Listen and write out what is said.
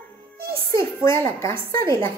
y se fue a la casa de la